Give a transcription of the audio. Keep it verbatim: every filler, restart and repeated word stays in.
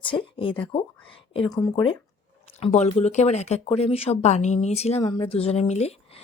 এই দেখো, এরকম করে বলগুলোকে আবার এক এক করে আমি সব বানিয়ে নিয়েছিলাম আমরা দুজনে মিলে।